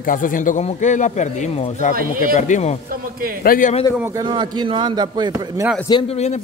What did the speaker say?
Caso siento como que la perdimos, o sea, como que perdimos. Como que prácticamente como que no, aquí no anda, pues. Mira, siempre viene.